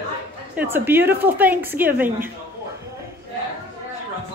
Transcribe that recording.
It's a beautiful Thanksgiving.